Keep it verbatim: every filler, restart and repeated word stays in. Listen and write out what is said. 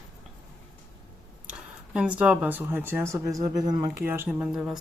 Więc dobra, słuchajcie, ja sobie zrobię ten makijaż, nie będę was